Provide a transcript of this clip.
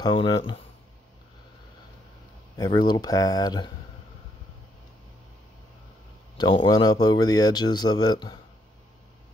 Component, every little pad. Don't run up over the edges of it.